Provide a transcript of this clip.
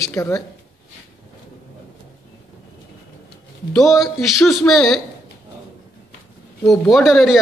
कर रहे हैं। दो इश्यूज में वो बॉर्डर एरिया।